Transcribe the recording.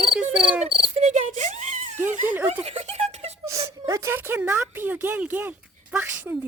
Güzel. Üstüne gelecek. Gel gel öterken ne yapıyor? Gel gel. Bak şimdi.